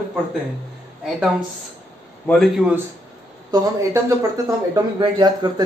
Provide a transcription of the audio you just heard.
पढ़ते हैं atoms, molecules, तो हम एटम जब पढ़ते हैं तो हम एटॉमिक वेट याद करते।